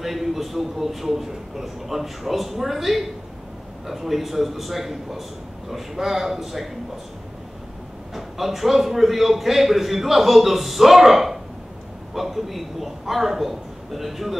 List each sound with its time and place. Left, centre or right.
0.0 s a man's voice: centre
8.1 s a man's voice: centre